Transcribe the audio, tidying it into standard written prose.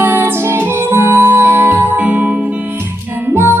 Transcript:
난.